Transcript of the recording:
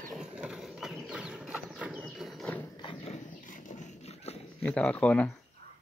Esta vacona.